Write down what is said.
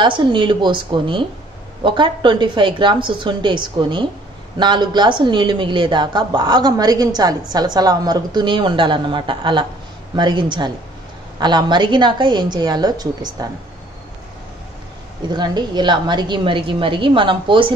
గ్లాసులు నీళ్లు పోసుకొని ఒక 25 గ్రామ్స్ శొంఠి వేసుకొని 4 గ్లాసులు నీళ్లు మిగిలేదాకా బాగా మరిగించాలి. సలసలా మరుగుతూనే ఉండాలన్నమాట. అలా మరిగించాలి. అలా మరిగినాక ఏం చేయాలో చూపిస్తాను. ఇదిగోండి, ఇలా మరిగి మరిగి మరిగి మనం పోసిన